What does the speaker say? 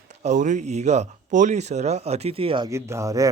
ಅವರು ಈಗ ಪೊಲೀಸರ ಅತಿಥಿಯಾಗಿದ್ದಾರೆ.